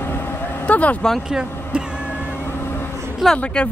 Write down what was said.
Dat was het bankje. Laat ik even.